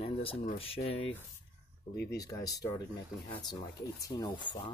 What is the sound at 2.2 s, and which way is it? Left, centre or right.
Speech, centre.